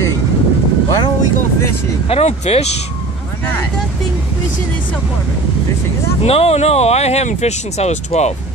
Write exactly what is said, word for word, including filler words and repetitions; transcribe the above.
Why don't we go fishing? I don't fish. Why not? I don't think fishing is so boring. Fishing is No, no, I haven't fished since I was twelve.